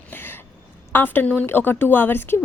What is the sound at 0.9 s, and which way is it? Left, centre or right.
A woman's voice, left.